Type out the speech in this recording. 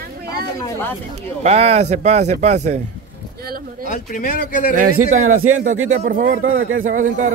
Pase, pase, pase. Al primero que le necesitan el asiento, quite por favor todo, que él se va a sentar.